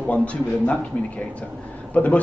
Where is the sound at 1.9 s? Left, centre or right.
Centre.